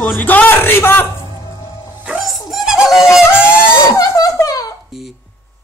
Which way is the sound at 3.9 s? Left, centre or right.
Left.